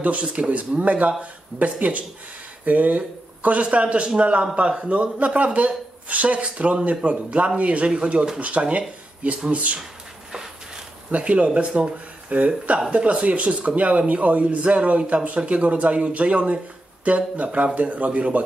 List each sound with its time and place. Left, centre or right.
0.0 s speech: right
11.1 s speech: right